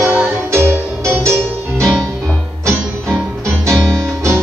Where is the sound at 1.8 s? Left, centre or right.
Centre.